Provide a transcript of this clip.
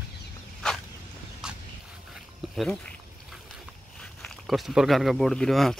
हेरौँ कस्तो प्रकारका बोट बिरुवा।